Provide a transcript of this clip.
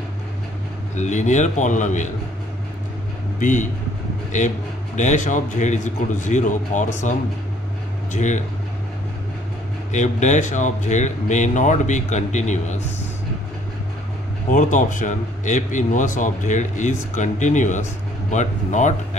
Linear polynomial. B, f dash of z is equal to 0 for some z. F dash of z may not be continuous. Fourth option, f inverse of z is continuous but not.